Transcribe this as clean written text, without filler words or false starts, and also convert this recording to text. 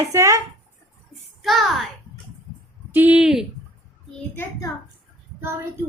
S. Sky. T. T tomato.